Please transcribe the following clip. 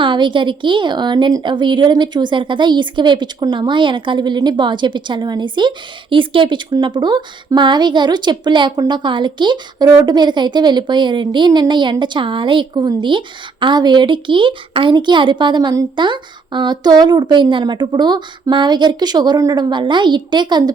మావయ్య గారికి నేను వీడియోలో మీరు చూసారు కదా, ఇసుక వేయించుకున్నాము. ఆ వెనకాల విల్లుని బాగు చేయించాలి అనేసి ఇసుక వేయించుకున్నప్పుడు మావయ్య గారు చెప్పు లేకుండా కాలుకి రోడ్డు మీదకి అయితే వెళ్ళిపోయారండి. నిన్న ఎండ చాలా ఎక్కువ ఉంది. ఆ వేడికి ఆయనకి అరిపాదం అంతా తోలు ఊడిపోయింది అనమాట. ఇప్పుడు మావయ్య గారికి షుగర్ ఉండడం వల్ల ఇట్టే కంది.